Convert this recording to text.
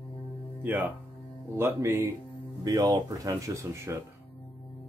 Yeah, let me be all pretentious and shit.